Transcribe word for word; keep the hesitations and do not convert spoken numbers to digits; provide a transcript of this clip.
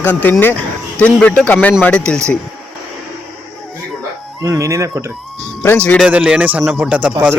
ತಿನ್ನಿ, ತಿಂದ್ಬಿಟ್ಟು ಕಮೆಂಟ್ ಮಾಡಿ ತಿಳಿಸಿ. ಹ್ಮ್, ಮೀನಿನೇ ಕೊಟ್ರಿ. ಫ್ರೆಂಡ್ಸ್, ವಿಡಿಯೋದಲ್ಲಿ ಏನೇ ಸಣ್ಣ ಪುಟ್ಟ ತಪ್ಪಾದರೂ.